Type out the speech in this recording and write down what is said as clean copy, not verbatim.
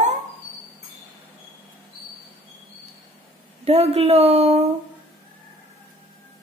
ઢગલો.